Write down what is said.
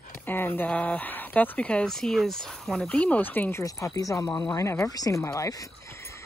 And that's because he is one of the most dangerous puppies on Longline I've ever seen in my life.